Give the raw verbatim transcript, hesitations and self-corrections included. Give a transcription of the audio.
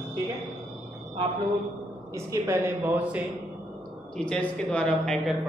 ठीक है, आप लोग इसके पहले बहुत से टीचर्स के द्वारा फैक्टर।